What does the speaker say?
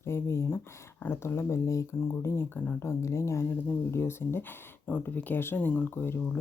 ചെയ്യണം. അടുത്തുള്ള ബെല്ലൈക്കൺ കൂടി ഞെക്കണം കേട്ടോ. എങ്കിലേ ഞാനിടുന്ന വീഡിയോസിന്റെ നോട്ടിഫിക്കേഷൻ നിങ്ങൾക്ക് വരുള്ളൂ.